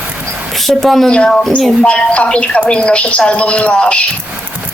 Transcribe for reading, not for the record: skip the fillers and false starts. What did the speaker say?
Proszę pana, Nie, nie wiem. Papier, kamień, nożyce albo wywalasz.